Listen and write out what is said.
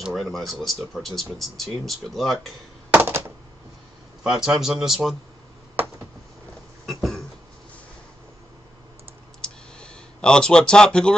We'll randomize the list of participants and teams. Good luck. 5 times on this one. Alex Webb top, Pickle.